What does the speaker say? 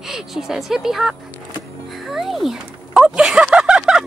She says hippie hop. Hi. Oh!